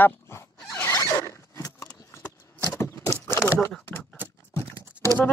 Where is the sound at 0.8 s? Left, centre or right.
Left.